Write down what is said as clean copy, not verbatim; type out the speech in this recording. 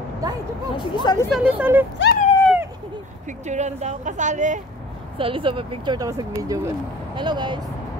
Sige, sali, sali, sali. Sali! Picturean daw, kasali. Sali sa picture tapos nag-video. Hello guys.